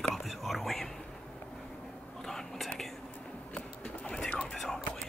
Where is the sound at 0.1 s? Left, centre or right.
Centre.